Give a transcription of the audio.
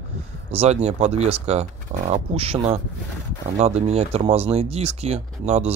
Задняя подвеска опущена, надо менять тормозные диски, надо